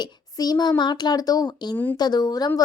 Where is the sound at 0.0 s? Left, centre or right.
Left.